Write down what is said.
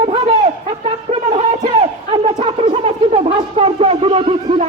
ভাবে একটা আক্রমণ হয়েছে। আমরা ছাত্র সমাজ কিন্তু ভাস্কর্য বিরোধী ছিলাম।